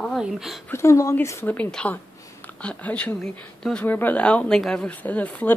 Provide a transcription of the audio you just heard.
For the longest flipping time. I actually don't swear about that. I don't think I ever said a flip.